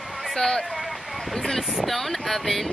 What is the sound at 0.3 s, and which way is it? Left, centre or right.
Speech, centre.